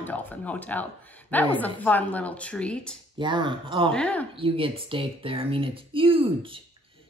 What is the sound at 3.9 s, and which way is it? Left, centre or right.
Speech, centre.